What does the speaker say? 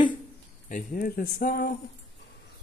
I hear the sound.